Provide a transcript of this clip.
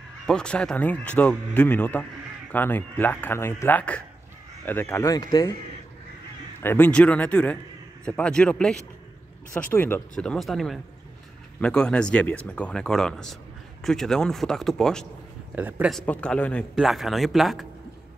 Poshtë kësaj tani çdo 2 minuta ka ndonjë plak, ka ndonjë plak, edhe kalojnë këtej e bëjnë xhiron e tyre, se pa xhiro pleqt s'ashtuin dot, sidomos tani me kohën e zgjebjes, me kohën e koronës. Kështu që dhe unë futa këtu poshtë, edhe pres po të kalojë ndonjë plak, ka ndonjë plak.